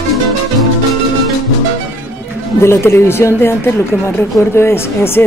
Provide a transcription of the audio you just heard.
De la televisión de antes lo que más recuerdo es ese.